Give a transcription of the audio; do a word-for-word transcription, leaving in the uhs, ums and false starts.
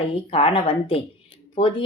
காண வந்தேன். போதிய.